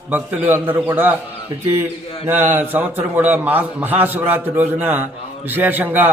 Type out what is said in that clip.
భక్తులు అందరూ కూడా ప్రతి సంవత్సరం కూడా మహాశివరాత్రి రోజున విశేషంగా.